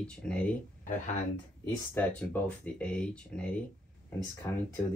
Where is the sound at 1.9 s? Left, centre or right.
Centre.